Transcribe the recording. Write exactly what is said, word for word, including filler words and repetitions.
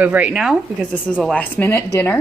Right now, because this is a last minute dinner.